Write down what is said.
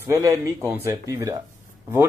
Է մի կոնցեպտի վրա, որ։